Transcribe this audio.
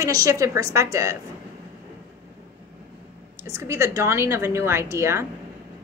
A shift in perspective. This could be the dawning of a new idea.